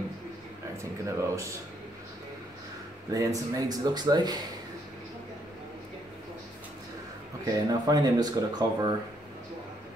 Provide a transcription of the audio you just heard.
I'm thinking about laying some eggs, it looks like. Okay, now finally I'm just going to cover.